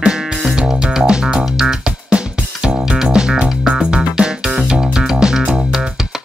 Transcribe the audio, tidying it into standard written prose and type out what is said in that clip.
(no speech)